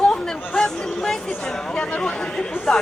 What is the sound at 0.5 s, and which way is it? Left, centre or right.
Speech, centre.